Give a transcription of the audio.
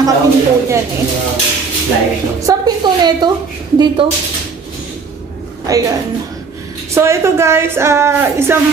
Pinto niyan eh. Saan pinto na ito? Dito. Ayan. So, ito guys, isang